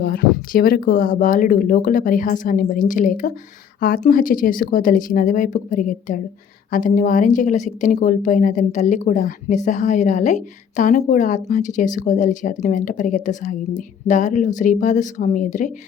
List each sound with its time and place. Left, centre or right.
0.0 s speech: left